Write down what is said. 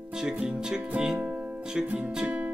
Çık in çık in çık in çık.